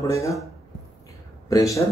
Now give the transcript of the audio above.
पड़ेगा, प्रेशर।